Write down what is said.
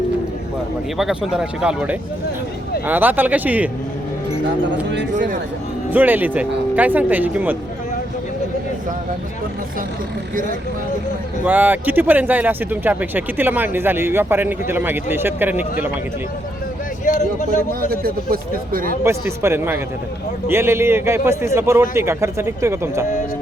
बरं बरं ही बघा, सुंदर अशी कालवड आहे. दाताला कशी ही? जुळलेलीच आहे. काय सांगता याची किंमत? सांगा, 50 सांगतो, पण गिराईक मागत नाही. कितीपर्यंत जाईल अशी तुमची अपेक्षा? कितीला मागणी झाली? व्यापाऱ्यांनी कितीला मागितली? शेतकऱ्यांनी कितीला मागितली? व्यापारी मागत येतं 35 पर्यंत. 35 पर्यंत मागत येतात. येलेली गाय 35ला परवडते का? खर्च निघतोय का तुमचा?